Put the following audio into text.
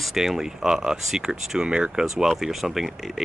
Stanley, Secrets to America's Wealthy or something.